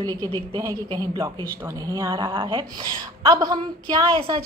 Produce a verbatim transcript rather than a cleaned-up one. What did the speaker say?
लेके देखते हैं कि कहीं ब्लॉकेज तो नहीं आ रहा है। अब हम क्या ऐसा।